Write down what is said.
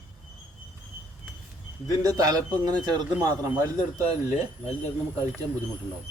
ഇതിന്റെ തലപ്പ് ഇങ്ങനെ ചെറുത് മാത്രം, വലുതെടുത്താലേ വലുതെടുത്ത് നമുക്ക് കഴിക്കാൻ ബുദ്ധിമുട്ടുണ്ടാവും.